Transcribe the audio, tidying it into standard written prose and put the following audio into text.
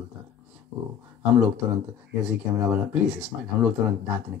था। वो हम लोग तुरंत जैसे कैमरा वाला प्लीज स्माइल, हम लोग तुरंत दांत निकाल।